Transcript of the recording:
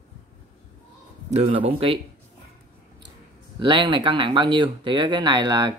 Đường là 4 kg. Len này cân nặng bao nhiêu? Thì cái này là.